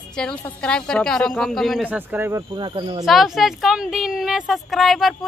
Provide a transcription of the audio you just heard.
Channel subscribe करके और हमको कम दिन में सब्सक्राइबर पूरा करने वाले, सबसे कम दिन में सब्सक्राइबर।